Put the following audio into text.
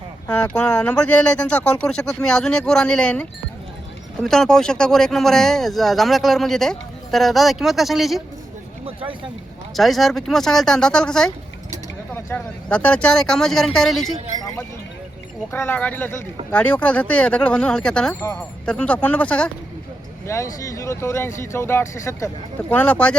कोणा नंबर दिलेला आहे त्यांचा, कॉल करू शकता तुम्ही. अजून एक गोर आणलेला आहे यांनी. तर मित्रांनो, पाहू शकता, गोर एक नंबर आहे, जांभळ्या कलरमध्ये येते. तर दादा, किंमत काय सांगली याची? किंमत 40 सांगितली. 40,000 रुपये किंमत सांगायला. तर दाताला कसं आहे? दाताला चार. दाताला चार आहे. कामाची गॅरंटी काय राहील याची? कामाची वखराला, गाडीला चलते. गाडी वखरा धरते दगड बांधून हलक्या हातानं. हा. तर तुमचा फोन नंबर सांगा. 8208414870. तर कोणाला पाहिजे.